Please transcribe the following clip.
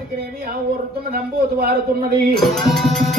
ఆ ఊరుతున్నది, అంబోతు వారుతున్నది.